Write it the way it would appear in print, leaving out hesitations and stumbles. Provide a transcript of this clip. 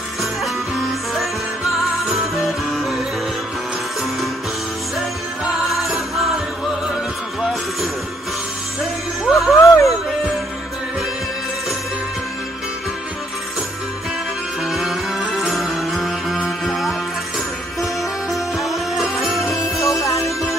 Say goodbye, my baby. Say goodbye to Hollywood. We need some glasses here. Say goodbye, my baby. So bad.